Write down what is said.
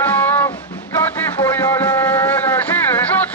Quand il faut y aller, les gilets jaunes.